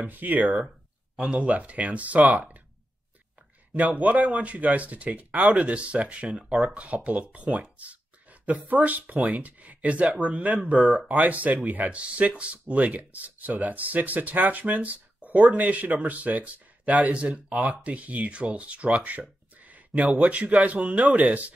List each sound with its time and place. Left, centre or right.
0.0 s speech: right
1.1 s speech: right
3.7 s speech: right